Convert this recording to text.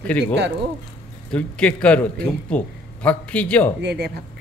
그리고 들깨가루. 들깨가루 듬뿍, 박피죠? 네네, 박피.